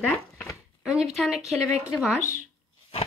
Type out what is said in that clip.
Önce bir tane kelebekli var.